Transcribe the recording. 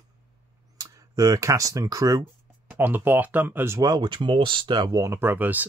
The cast and crew on the bottom as well, which most Warner Brothers